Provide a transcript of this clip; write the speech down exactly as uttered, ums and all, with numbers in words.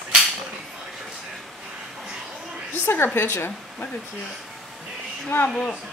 Just took her picture. Look at cute. Smile, book.